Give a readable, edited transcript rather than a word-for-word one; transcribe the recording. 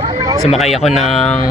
Sumakay ako ng